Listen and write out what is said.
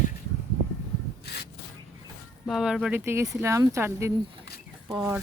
বাবার বাড়িতে গেছিলাম 4 দিন পর।